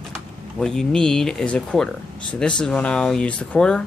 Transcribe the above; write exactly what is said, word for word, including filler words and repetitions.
What you need is a quarter. So this is when I'll use the quarter.